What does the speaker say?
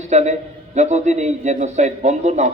যতদিন এই জেনোসাইড বন্ধ না।